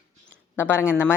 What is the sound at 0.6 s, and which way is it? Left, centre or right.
Speech, left.